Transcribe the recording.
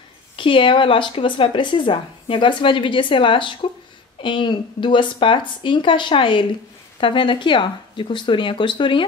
que é o elástico que você vai precisar. E agora você vai dividir esse elástico em duas partes e encaixar ele. Tá vendo aqui, ó, de costurinha a costurinha.